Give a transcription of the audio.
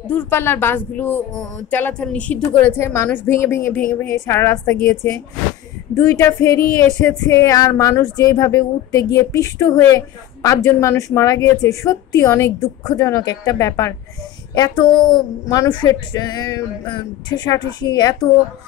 দূরপাল্লার বাসগুলো চলাচল নিষিদ্ধ করেছে। মানুষ ভেঙে ভেঙে ভেঙে ভেঙে সারা রাস্তা গিয়েছে। দুইটা ফেরি এসেছে, আর মানুষ যেভাবে উঠতে গিয়ে পিষ্ট হয়ে পাঁচজন মানুষ মারা গিয়েছে, সত্যি অনেক দুঃখজনক একটা ব্যাপার। এত মানুষের ঠেসাঠেসি, এত।